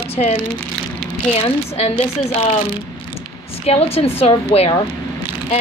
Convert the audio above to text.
Pans, and this is skeleton serveware.